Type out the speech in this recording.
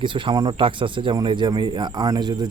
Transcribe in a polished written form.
কিছু সামান্য টাস্ক আছে, যেমন এই যে আমি আর্নে যদি